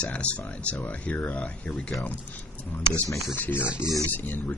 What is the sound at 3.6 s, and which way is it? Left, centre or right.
Speech, centre.